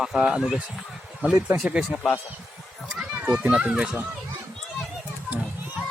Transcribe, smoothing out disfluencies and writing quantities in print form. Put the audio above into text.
Napaka ano guys. Maliit lang siya guys nga plaza. Ikutin natin guys ha. Yan.